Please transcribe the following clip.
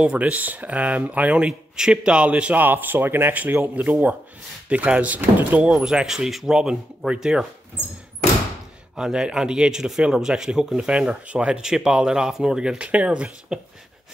Over this, I only chipped all this off so I can actually open the door, because the door was actually rubbing right there on the edge of the filler, was actually hooking the fender, so I had to chip all that off in order to get it clear of it.